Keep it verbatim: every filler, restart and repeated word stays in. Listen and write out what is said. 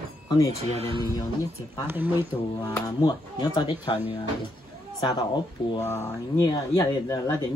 Con này chỉ là nhiều nhất chỉ ba cái mấy tổ mua nhớ cho để chờ nữa sao đó bùa nhẹ ý là là.